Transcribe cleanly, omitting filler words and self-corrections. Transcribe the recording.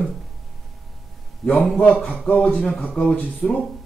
0과 가까워지면 가까워질수록.